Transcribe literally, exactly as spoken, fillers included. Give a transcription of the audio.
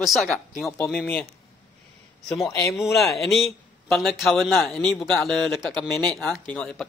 Besar kak? Tengok pomen punya. Semua ilmu lah. Ini pandai kawan lah. Ini bukan ada lekat kat magnet ah. Tengok dia pakai.